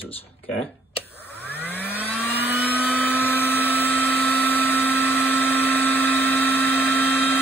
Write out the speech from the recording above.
Okay.